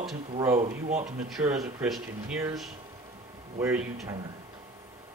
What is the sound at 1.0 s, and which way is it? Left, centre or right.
Speech, centre.